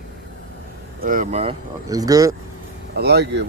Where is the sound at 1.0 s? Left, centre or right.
Right.